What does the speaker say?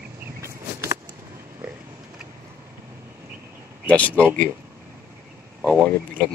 That's Doggy. Oh. Kawawa yung biglang.